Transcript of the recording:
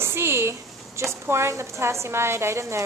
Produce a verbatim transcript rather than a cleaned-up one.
See, just pouring the potassium iodide in there.